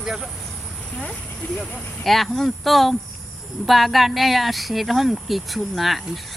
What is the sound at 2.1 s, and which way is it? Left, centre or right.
Speech, centre.